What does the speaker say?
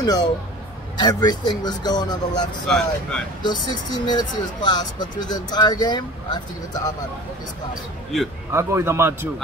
Everything was going on the left side. Right. Those 16 minutes he was class, but through the entire game, I have to give it to Amad. He's class. You? I'll go with Amad too.